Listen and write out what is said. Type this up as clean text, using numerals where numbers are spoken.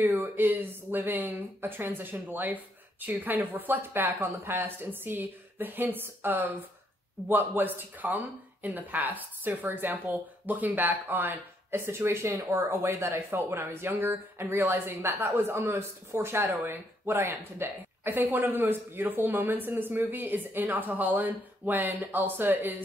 Who is living a transitioned life to kind of reflect back on the past and see the hints of what was to come in the past. So for example, looking back on a situation or a way that I felt when I was younger and realizing that that was almost foreshadowing what I am today. I think one of the most beautiful moments in this movie is in Ahtohallan when Elsa is